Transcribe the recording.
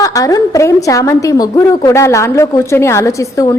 అరుణ్, ప్రేమ్, చామంతి ముగ్గురు కూడా లాన్ లో కూర్చొని ఆలోచిస్తూ.